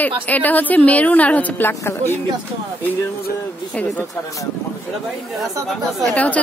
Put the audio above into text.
এটা হচ্ছে মেরুন আর হচ্ছে ব্ল্যাক কালার। এটা হচ্ছে।